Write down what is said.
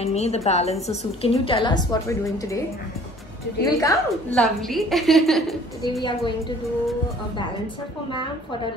Me, the balancer suit. Can you tell us what we're doing today? Today you will come? Lovely. Today we are going to do a balancer for ma'am for the